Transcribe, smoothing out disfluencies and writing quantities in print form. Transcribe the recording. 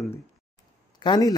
కానీ.